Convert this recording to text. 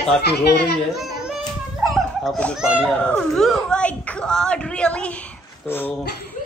काफी रो रही है, आंखों में पानी आ रहा है। Oh my God, really? तो।